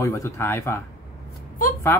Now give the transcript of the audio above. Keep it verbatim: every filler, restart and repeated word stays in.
อยู่ใบสุดท้ายฟ้า ฟ้า